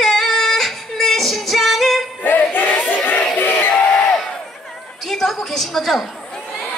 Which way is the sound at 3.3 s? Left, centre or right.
Left.